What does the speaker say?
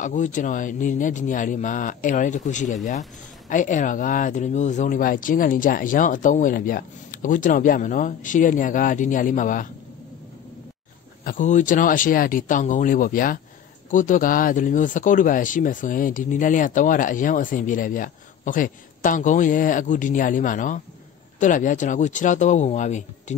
အခုကျွန်တော်နေနေဒီနေရာလေးမှာ error လေးတစ်ခုရှိတယ်ဗျာ။အဲ့ error ကဒီလိုမျိုးဇုံတွေပါကျင်းကန်လေးကြအယောင်အသုံးဝင်တယ်ဗျ။အခုကျွန်တော်ပြမယ်နော်။ရှိတဲ့နေရာကဒီနေရာလေးမှာပါ။အခုကျွန်တော်အရှိရဒီတောင်ကုန်းလေးပေါ့ဗျာ။ကိုတော့ကဒီလိုမျိုးစကုတ်တွေပါရှိမယ်ဆိုရင်ဒီနေရာလေးကတောင်းရတာအရန်အဆင်ပြေတယ်ဗျ။ Okay တောင်ကုန်းရဲ့အခုဒီနေရာလေးမှာနော်။တွေ့လားဗျာ။ကျွန်တော်အခုခြေထောက်တော့ဝင်သွားပြီ။ဒီ